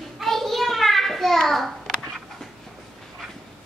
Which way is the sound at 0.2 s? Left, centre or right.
Centre.